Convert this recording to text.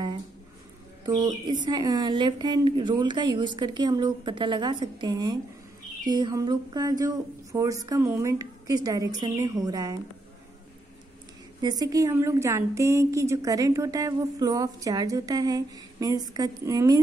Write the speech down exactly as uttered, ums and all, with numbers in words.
है। तो इस left hand rule का यूज़ करके हम लोग पता लगा सकते हैं कि हम लोग का जो फोर्स का मोमेंट किस डायरेक्शन में हो रहा है। जैसे कि हम लोग जानते हैं कि जो करंट होता है वो flow of charge होता है, मीन्स का मीन्स।